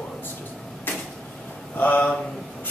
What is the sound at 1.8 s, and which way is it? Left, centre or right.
Speech, left.